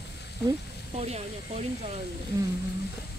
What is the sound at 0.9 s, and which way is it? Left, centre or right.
Speech, right.